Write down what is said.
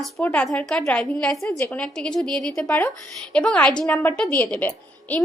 Passport, Aadhaar card, driving licence, যে কোনো একটা কিছু দিয়ে দিতে পারো এবং আইডি নাম্বারটা দিয়ে দেবে।